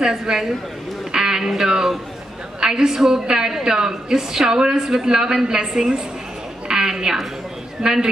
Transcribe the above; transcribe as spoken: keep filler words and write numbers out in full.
As well. And uh, I just hope that uh, just shower us with love and blessings. And yeah, நன்றி.